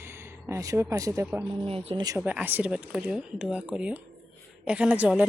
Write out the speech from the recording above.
সবাই পাশে থাকো, আমার মেয়ের জন্য সবাই আশীর্বাদ করিও, দোয়া করিও। এখানে জলের।